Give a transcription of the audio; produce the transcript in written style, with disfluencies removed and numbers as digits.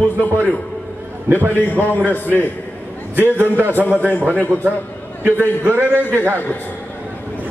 बुझ्नु पर्यो, नेपाली कांग्रेसले जे जनतासँग चाहिँ भनेको छ त्यो चाहिँ गरेरै देखाएको छ।